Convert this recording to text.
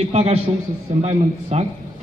Pak a shumë, se s'e mbaj mend saktë.